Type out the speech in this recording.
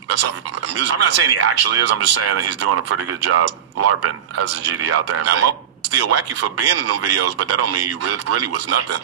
That's a music. I'm not saying he actually is. I'm just saying that he's doing a pretty good job LARPing as a GD out there. Now, I'm still wacky for being in them videos, but that don't mean you really, really was nothing.